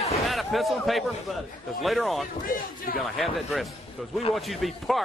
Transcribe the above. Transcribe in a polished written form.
Get out a pencil and paper, because later on, you're going to have that dress, because we want you to be part.